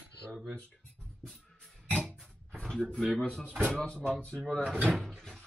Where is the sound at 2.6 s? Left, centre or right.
Centre.